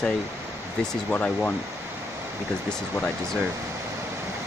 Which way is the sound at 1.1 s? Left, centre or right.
Centre.